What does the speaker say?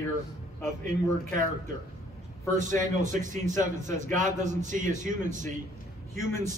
Of inward character. 1 Samuel 16:7 says, God doesn't see as humans see. Humans